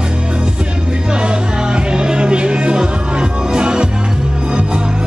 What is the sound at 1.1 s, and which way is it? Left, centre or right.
Music, right.